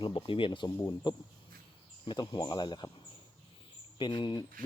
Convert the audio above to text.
ระบบนิเวศมันสมบูรณ์ปุ๊บ ไม่ต้องห่วงอะไรเลยครับ เป็น